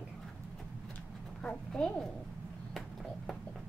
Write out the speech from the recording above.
I think.